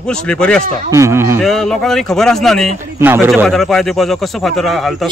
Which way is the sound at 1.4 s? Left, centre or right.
Centre.